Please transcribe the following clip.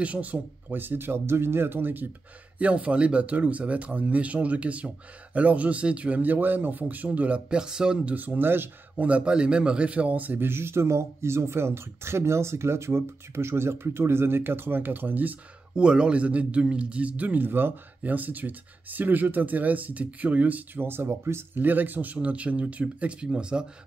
Chansons pour essayer de faire deviner à ton équipe. Et enfin les battles où ça va être un échange de questions. Alors je sais, tu vas me dire ouais, mais en fonction de la personne, de son âge, on n'a pas les mêmes références. Et bien justement, ils ont fait un truc très bien, c'est que là, tu vois, tu peux choisir plutôt les années 80-90 ou alors les années 2010-2020 et ainsi de suite. Si le jeu t'intéresse, si tu es curieux, si tu veux en savoir plus, les règles sont sur notre chaîne YouTube, explique-moi ça.